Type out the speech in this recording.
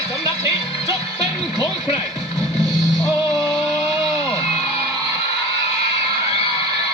สำนักนี้จะเป็นของใคร โอ้